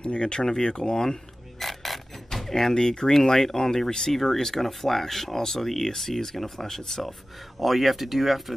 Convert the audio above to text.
And you're going to turn the vehicle on, and the green light on the receiver is going to flash. Also, the ESC is going to flash itself. All you have to do after